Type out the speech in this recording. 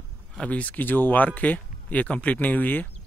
अभी इसकी जो वर्क है ये कंप्लीट नहीं हुई है।